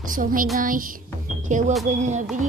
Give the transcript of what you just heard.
So hey guys, so welcome to the video.